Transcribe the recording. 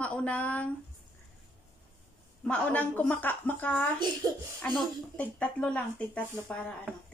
Maunang maka ano, tig tatlo lang, tig tatlo para ano.